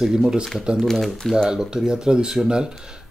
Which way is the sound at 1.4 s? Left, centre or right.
Centre.